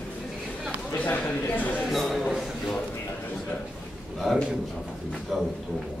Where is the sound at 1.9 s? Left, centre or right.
Centre.